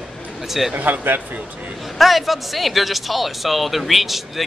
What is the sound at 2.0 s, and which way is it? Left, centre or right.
Speech, centre.